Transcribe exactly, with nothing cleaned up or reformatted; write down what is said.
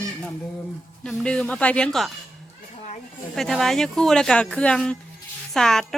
น้ำดื่ม น้ำดื่มเอาไปเพียงเกาะ ไปถวายยาคู่แล้วก็เครื่อง สาด.